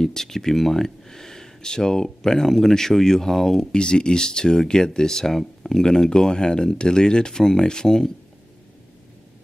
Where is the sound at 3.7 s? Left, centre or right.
Left.